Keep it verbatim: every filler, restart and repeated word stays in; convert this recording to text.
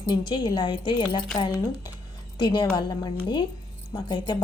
నుంచి ఇలా అయితే ఎలక్కాయలను తినేవాళ్ళమండి. మాకైతే.